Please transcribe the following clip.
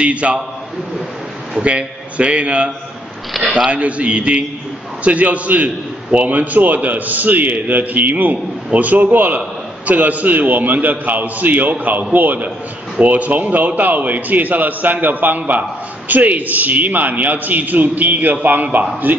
一招，OK，所以呢，答案就是乙丁。这就是我们做的视野的题目。我说过了，这个是我们的考试有考过的。我从头到尾介绍了三个方法，最起码你要记住第一个方法，就是。